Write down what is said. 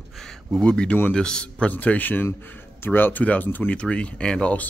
We will be doing this presentation throughout 2023 and also